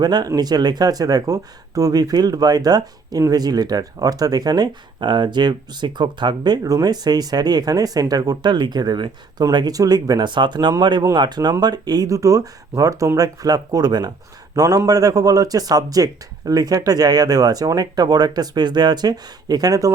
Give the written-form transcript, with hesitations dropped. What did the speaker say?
না। নিচে লেখা আছে দেখো, to be filled by the invigilator, অর্থাৎ এখানে যে শিক্ষক থাকবে রুমে সেই স্যারই এখানে সেন্টার কোডটা লিখে দেবে, তোমরা কিছু লিখবে না। 7 নাম্বার এবং 8 নাম্বার এই দুটো ঘর তোমরা ফিল আপ করবে না। 9 নম্বরে দেখো বলা হচ্ছে সাবজেক্ট লিখে একটা জায়গা দেওয়া আছে, অনেকটা বড় একটা স্পেস দেওয়া আছে। এখানে তোমার।